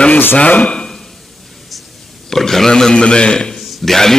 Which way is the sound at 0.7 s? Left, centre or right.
Centre.